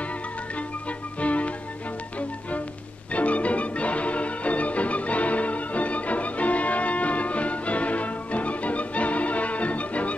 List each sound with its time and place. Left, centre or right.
1.2 s music: left
3.1 s music: left